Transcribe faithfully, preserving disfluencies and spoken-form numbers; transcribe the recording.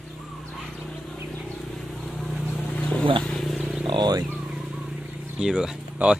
Ôi, nhiều rồi. Rồi.